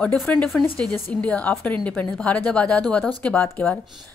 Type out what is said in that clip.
और different different stages India after independence, Bharat जब आज़ाद हुआ था उसके बाद के बाद।